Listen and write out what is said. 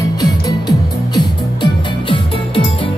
(no speech)